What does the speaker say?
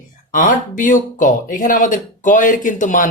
8 বিয়োগ ক, এখানে আমাদের ক এর কিন্তু মান।